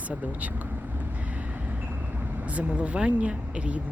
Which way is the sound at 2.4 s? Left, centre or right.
Right.